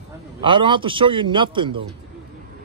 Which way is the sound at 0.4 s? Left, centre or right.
Centre.